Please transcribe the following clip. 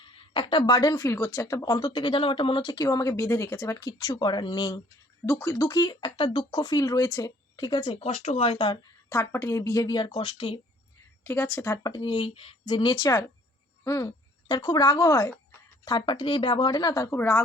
একটা burden feel করছে, একটা অন্তর থেকে যেন একটা মনে হচ্ছে কেউ আমাকে বেঁধে রেখেছে, বাট কিচ্ছু করার নেই। দুঃখী দুঃখী একটা দুঃখ ফিল রয়েছে, ঠিক আছে? কষ্ট হয় তার থার্ড পার্টির এই বিহেভিয়ার কষ্টে, ঠিক আছে? থার্ড পার্টির এই যে নেচার, তার খুব রাগও হয় থার্ড পার্টির এই ব্যবহারে না, তার খুব রাগ।